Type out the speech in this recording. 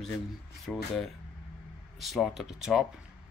In through the slot at the top.